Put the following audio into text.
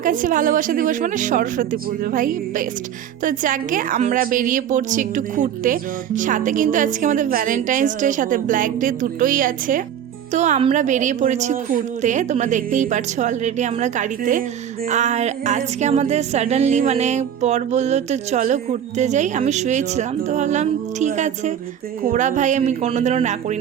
কাছে ভালোবাসা দিবস মানে সরস্বতী পুজো ভাই, বেস্ট। তো যাকে আমরা বেরিয়ে পড়ছি একটু ঘুরতে, সাথে কিন্তু আজকে আমাদের ভ্যালেন্টাইন্স ডে, সাথে ব্ল্যাক ডে দুটোই আছে। তো আমরা বেরিয়ে পড়েছি ঘুরতে, তোমরা দেখতেই পারছো অলরেডি আমরা গাড়িতে। আর আজকে আমাদের সাডেনলি মানে বর বললো তো চলো ঘুরতে যাই, আমি শুয়েছিলাম, তো ভাবলাম ঠিক আছে ঘোরা ভাই, আমি কোনোদিনও না করি।